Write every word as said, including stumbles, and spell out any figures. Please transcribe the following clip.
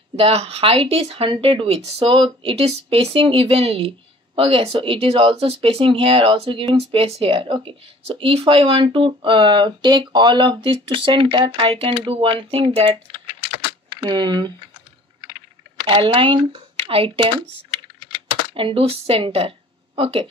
The height is hundred width, so it is spacing evenly. Okay, so it is also spacing here, also giving space here. Okay, so if I want to uh, take all of this to center, I can do one thing, that um, align items and do center. Okay.